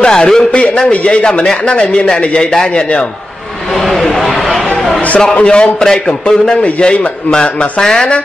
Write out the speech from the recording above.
តែរឿងពាក្យហ្នឹងនិយាយតែម្នាក់ហ្នឹងឲ្យមានអ្នកនិយាយដែរញាតិញោម។ ស្រុកញោមព្រែកកំពឹសហ្នឹងនិយាយមួយសាណា។